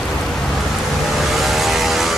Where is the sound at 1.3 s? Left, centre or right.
Centre.